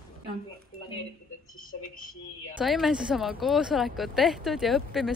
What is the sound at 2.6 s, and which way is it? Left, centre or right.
Speech, centre.